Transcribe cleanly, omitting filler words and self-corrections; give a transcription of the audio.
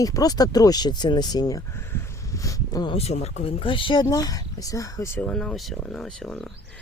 Їх просто трощать, це насіння. О, ось о морковинка ще одна. Ось, ось вона, ось вона, ось вона.